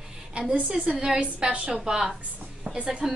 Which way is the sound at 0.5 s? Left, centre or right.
Right.